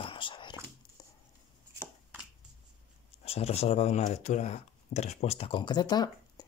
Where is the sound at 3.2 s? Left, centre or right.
Left.